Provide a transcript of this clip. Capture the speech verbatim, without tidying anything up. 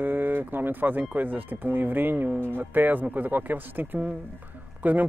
que normalmente fazem coisas tipo um livrinho, uma tese, uma coisa qualquer, vocês têm aqui uma coisa mesmo